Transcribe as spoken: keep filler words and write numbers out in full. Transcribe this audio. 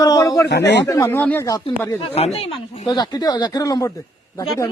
মানুহ আনিয়ে গাঁত বাড়িয়ে দিছে। তো জাকির জাকিরের নম্বর দে, জাকির।